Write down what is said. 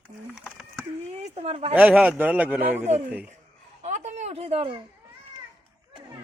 ইস, তোমার ভাই। এই হ্যাঁ, ধরা লাগবে না ওর ভিতর থেকে। আমার তুমি উঠে ধরো।